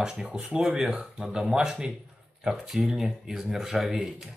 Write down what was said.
Домашних условиях, на домашней коптильне из нержавейки.